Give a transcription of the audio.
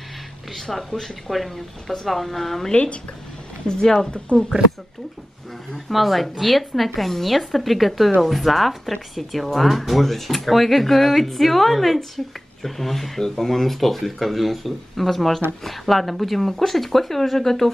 Пришла кушать, Коля меня тут позвал на омлетик. Сделал такую красоту. Ага, молодец, наконец-то приготовил завтрак, все дела. Ой, божечки, ой, какой утеночек. Что-то у нас, по-моему, стол слегка сдвинулся. Возможно. Ладно, будем мы кушать, кофе уже готов.